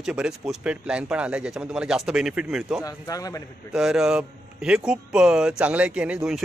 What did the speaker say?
बरेच postpaid plan पण आले आहे, ज्याच्यामध्ये तुम्हाला जास्त बेनिफिट मिळतो. चांगला बेनिफिट. तर हे खूप चांगलं आहे की याने 200.